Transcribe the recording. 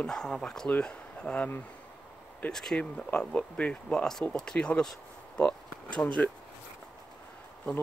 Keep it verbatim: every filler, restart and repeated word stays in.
Have a clue. Um, it's came at what, what I thought were tree huggers, but turns out they're not.